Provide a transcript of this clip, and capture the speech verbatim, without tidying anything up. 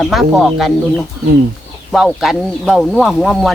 มาพ้อกันดุน อืม เว้ากันเว้านัวหัวมวน